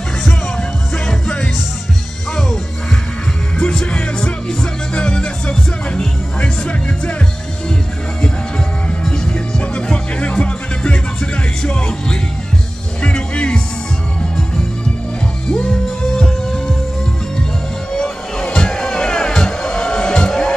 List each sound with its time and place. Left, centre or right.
0.6 s music: centre
3.5 s music: centre
8.2 s music: centre
15.5 s music: centre
17.9 s music: centre